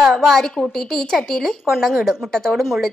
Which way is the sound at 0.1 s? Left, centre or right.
Centre.